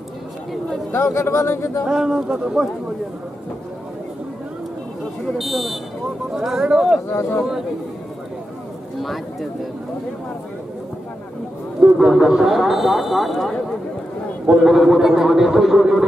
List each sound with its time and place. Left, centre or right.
0.9 s speech: left
1.9 s speech: centre
5.4 s speech: centre
6.3 s speech: centre
7.1 s speech: left
9.0 s speech: centre
11.8 s speech: centre
14.7 s speech: centre